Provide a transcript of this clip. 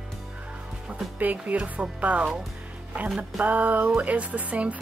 with a big beautiful bow. And the bow is the same